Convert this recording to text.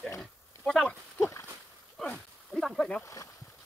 Horsepower. At least I can cut it now.